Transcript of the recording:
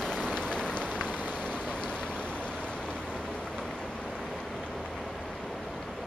(no speech)